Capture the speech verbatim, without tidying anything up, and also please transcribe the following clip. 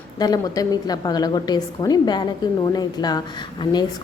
దాంట్లో మొత్తం ఇట్లా పగలగొట్టేసుకొని బ్యాలకి నూనె ఇట్లా అన్నేసుకొని.